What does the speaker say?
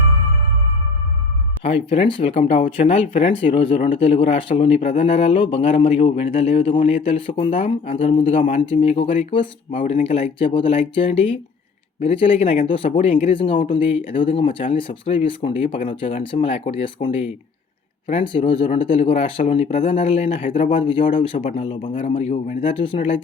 Hi friends, welcome to our channel. Friends, ఈరోజు రెండు తెలుగు రాష్ట్రాల్లోని ప్రధాన నగరాల్లో బంగారం మరియు వెండి ధరలు ఏ విధంగా ఉన్నాయో తెలుసుకుందాం. అందుకని ముందుగా మా నుంచి మీకు ఒక రిక్వెస్ట్, మా వీడియోని ఇంకా లైక్ చేయకపోతే లైక్ చేయండి. మీరు చేయలేక నాకు ఎంతో సపోర్ట్, ఎంకరేజింగ్గా ఉంటుంది. అదేవిధంగా మా ఛానల్ని సబ్స్క్రైబ్ చేసుకోండి, పక్కన వచ్చే గంట సింబల్ యాక్టివేట్ చేసుకోండి. ఫ్రెండ్స్, ఈరోజు రెండు తెలుగు రాష్ట్రాల్లోని ప్రధాన నగరాలైన హైదరాబాద్, విజయవాడ, విశాఖపట్నంలో బంగారం మరియు వెండి ధర చూసినట్లయితే.